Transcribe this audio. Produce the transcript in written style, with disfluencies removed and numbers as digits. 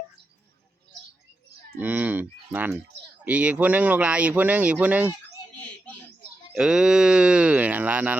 นั่น อีกผู้หนึ่งลูกหลา อีกผู้หนึ่ง อีกผู้หนึ่ง เออ นั่นละ นั่น